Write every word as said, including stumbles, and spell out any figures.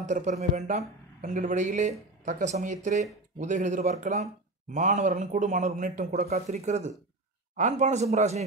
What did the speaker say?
தற்பெருமை வேண்டாம். பெண்கள் விடையிலே தக்க சமயத்திலே உதவிகள் எதிர்பார்க்கலாம். மாணவர்களும் கூட மாணவர் முன்னேற்றம் கூட காத்திருக்கிறது. ஆண்பான சிம்மராசி.